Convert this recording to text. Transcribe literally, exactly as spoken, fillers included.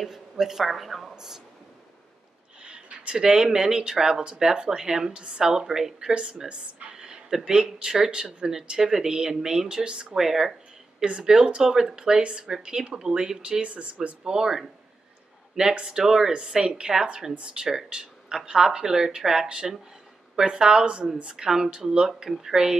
With farm animals. Today, many travel to Bethlehem to celebrate Christmas. The big Church of the Nativity in Manger Square is built over the place where people believe Jesus was born. Next door is Saint Catherine's Church, a popular attraction where thousands come to look and pray.